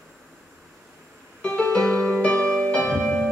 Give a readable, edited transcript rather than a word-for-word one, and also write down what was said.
(no speech)